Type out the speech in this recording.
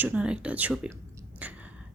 একটা ছবি।